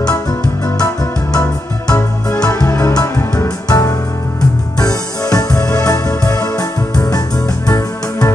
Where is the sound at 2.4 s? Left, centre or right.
Left.